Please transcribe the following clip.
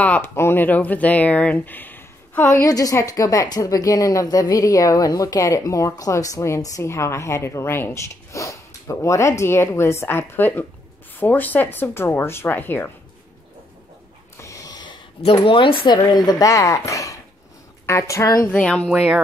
Top on it over there, and oh, you'll just have to go back to the beginning of the video and look at it more closely and see how I had it arranged. But what I did was I put 4 sets of drawers right here. The ones that are in the back, I turned them where